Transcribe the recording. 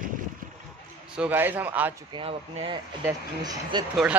So guys हम आ चुके हैं अब अपने डेस्टिनेशन से थोड़ा।